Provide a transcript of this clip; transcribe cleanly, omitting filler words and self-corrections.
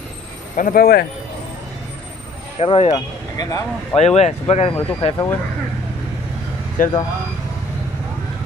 ¿Cuándo fue, güey? ¿Qué rollo? Aquí andamos. Oye, güey, supe que se murió tu jefe, güey. ¿Cierto?